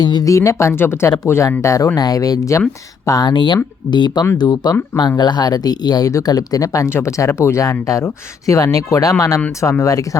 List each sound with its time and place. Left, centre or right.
0.0 s speech: left
0.3 s speech: left
0.8 s speech: left
2.0 s speech: left
4.4 s speech: left
6.1 s speech: left
6.8 s speech: left